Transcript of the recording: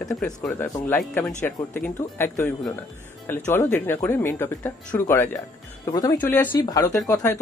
Press করে দাও এবং like, comment, share করতে কিন্তু একদমই ভুলো না। তাহলে চলো দেরি না করে মেন টপিকটা শুরু করা যাক। তো প্রথমেই চলে আসি ভারতের কথায়।